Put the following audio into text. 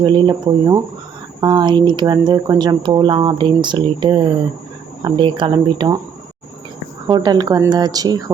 வெளியில் போயும் இன்றைக்கி வந்து கொஞ்சம் போகலாம் அப்படின்னு சொல்லிட்டு அப்படியே கிளம்பிட்டோம். ஹோட்டலுக்கு வந்தாச்சு.